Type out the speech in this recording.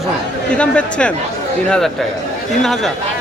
কি দাম পেচ্ছেন? 3000 টাকা। 3000।